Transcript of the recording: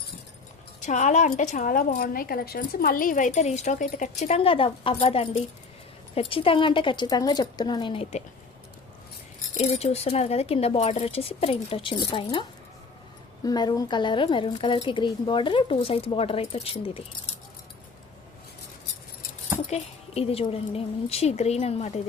చాలా అంటే చాలా బాగున్నాయి కలెక్షన్స్. మళ్ళీ ఇవైతే రీస్టాక్ అయితే ఖచ్చితంగా అది అవ్వదండి. ఖచ్చితంగా అంటే ఖచ్చితంగా చెప్తున్నాను నేనైతే. ఇది చూస్తున్నారు కదా, కింద బార్డర్ వచ్చేసి ప్రింట్ వచ్చింది. పైన maroon colour, maroon కలర్కి green border, two sides border అయితే వచ్చింది ఇది. ఓకే, ఇది చూడండి, మంచి గ్రీన్ అనమాట ఇది.